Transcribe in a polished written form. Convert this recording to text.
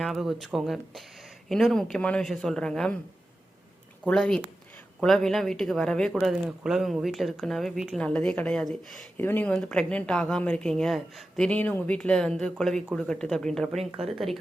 ஞாபகம் வச்சுக்கோங்க. இன்னொரு முக்கியமான விஷயம் சொல்கிறேங்க. குளவிலாம் வீட்டுக்கு வரவே கூடாதுங்க. குளவி உங்கள் வீட்டில் இருக்குனாவே வீட்டில் நல்லதே கிடையாது. இதுவே நீங்கள் வந்து ப்ரெக்னென்ட் ஆகாமல் இருக்கீங்க, திடீர்னு உங்கள் வீட்டில் வந்து குளவி கூடு கட்டுது அப்படின்றப்ப நீங்கள் கருத்தரிக்க.